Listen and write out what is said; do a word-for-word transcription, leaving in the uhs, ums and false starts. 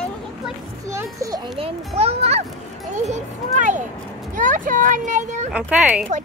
And he puts T N T and then blow up and he fly it. Your turn, Megan. Okay. Put